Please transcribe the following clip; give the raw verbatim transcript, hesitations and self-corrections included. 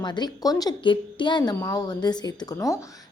மாதிரி கொஞ்சம் கெட்டியாக இந்த மாவு வந்து சேர்த்துக்கணும்.